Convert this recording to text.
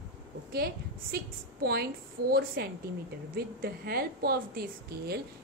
Okay, 6.4 centimeter. With the help of this scale,